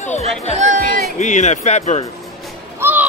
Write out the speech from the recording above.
We eating that fat burger. Oh!